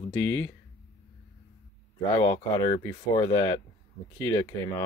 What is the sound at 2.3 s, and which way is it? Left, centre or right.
Speech, centre.